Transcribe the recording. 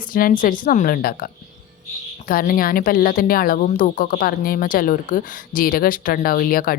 ടേസ്റ്റിനനുസരിച്ച് നമ്മൾ ഉണ്ടാക്കാം. കാരണം ഞാനിപ്പോൾ എല്ലാത്തിന്റെയും അളവും തൂക്കമൊക്കെ പറഞ്ഞു കഴിയുമ്പോൾ ചിലർക്ക് ജീരകം ഇഷ്ടമുണ്ടാവില്ല,